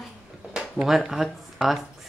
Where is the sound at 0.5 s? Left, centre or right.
Centre.